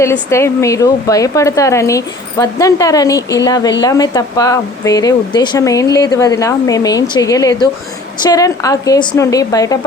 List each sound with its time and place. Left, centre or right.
0.0 s speech: centre